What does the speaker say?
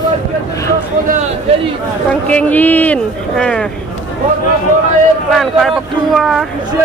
กางเกงยีน ร้านขายบักทั่ว